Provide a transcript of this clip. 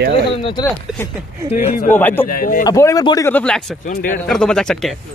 ओ भाई तो अब एक बार बॉडी कर दो फ्लैक्स कर दो मजाक चटके।